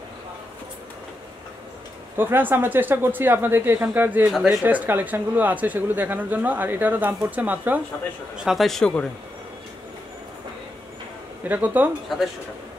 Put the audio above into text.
তো ফ্রেন্ডস, আমরা চেষ্টা করছি আপনাদেরকে এখানকার যে লেটেস্ট কালেকশনগুলো আছে সেগুলো দেখানোর জন্য। আর এটারও দাম পড়ছে মাত্র 2700 করে। এটা কত? 2700 টাকা।